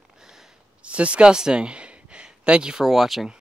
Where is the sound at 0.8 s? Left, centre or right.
Right.